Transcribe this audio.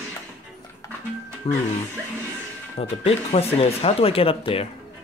Now the big question is, how do I get up there?